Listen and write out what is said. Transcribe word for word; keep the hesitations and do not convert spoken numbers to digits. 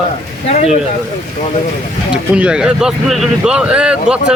কোন জায়গা? দশ মিনিট, দশ।